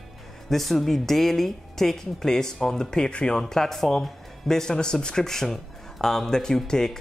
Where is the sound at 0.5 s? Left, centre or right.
Centre; by 3.4 s left.